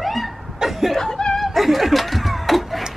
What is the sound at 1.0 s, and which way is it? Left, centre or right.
Laughter, centre.